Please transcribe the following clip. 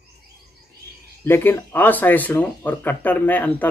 लेकिन असहिष्णु और कट्टर में अंतर।